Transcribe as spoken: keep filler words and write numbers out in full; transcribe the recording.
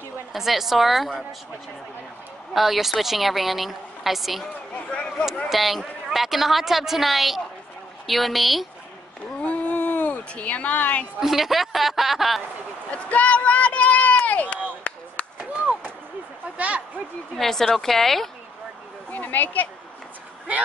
Is it sore? Oh, you're switching every inning. I see. Dang. Back in the hot tub tonight. You and me. Ooh, T M I. Let's go, Ronnie! Whoa! My back. What'd you do? Is it okay? You gonna make it?